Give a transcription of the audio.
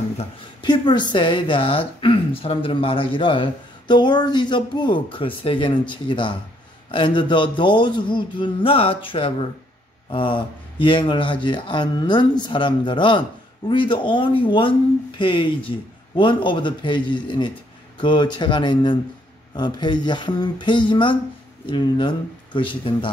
People say that 사람들은 말하기를 the world is a book, 세계는 책이다. And those who do not travel, 여행을 하지 않는 사람들은 read only one page, one of the pages in it. 그 책 안에 있는 페이지 한 페이지만 읽는 것이 된다.